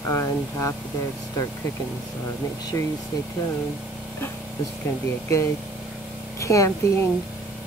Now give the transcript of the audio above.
On top of there to start cooking, so make sure you stay tuned. This is going to be a good camping.